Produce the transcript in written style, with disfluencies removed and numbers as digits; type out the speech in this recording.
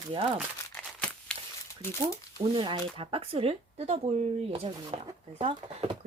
그리고 오늘 아예 다 박스를 뜯어볼 예정이에요. 그래서.